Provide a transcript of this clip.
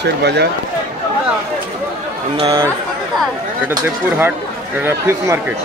বাজার আপনার এটা দেবপুর হাট, এটা ফিশ মার্কেট।